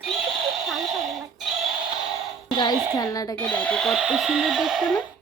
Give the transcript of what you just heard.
Guys, খেলনাটাকে দেখো কত সুন্দর দেখতে না?